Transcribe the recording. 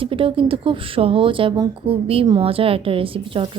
রেসিপিটাও কিন্তু খুব সহজ এবং খুবই মজার একটা রেসিপি।